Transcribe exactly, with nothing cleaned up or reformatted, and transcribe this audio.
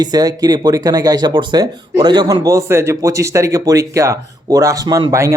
দিছে, কিরে পরীক্ষা নাকি আইসা পড়ছে? ওরা যখন বলছে যে পঁচিশ তারিখে পরীক্ষা, ওর আসমান ভাঙা।